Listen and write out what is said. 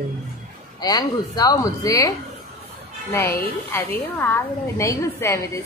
अयान गुस्सा हो मुझसे? नहीं, अरे वाह, नहीं गुस्सा है मेरे।